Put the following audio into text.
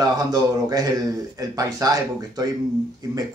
Trabajando lo que es el paisaje, porque estoy inmiscuido.